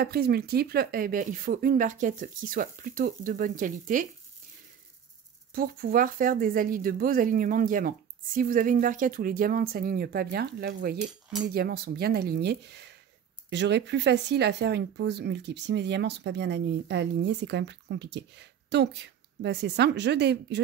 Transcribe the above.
La prise multiple, eh bien, il faut une barquette qui soit plutôt de bonne qualité pour pouvoir faire de beaux alignements de diamants. Si vous avez une barquette où les diamants ne s'alignent pas bien, là vous voyez, mes diamants sont bien alignés. J'aurai plus facile à faire une pose multiple. Si mes diamants ne sont pas bien alignés, c'est quand même plus compliqué. Donc, c'est simple, je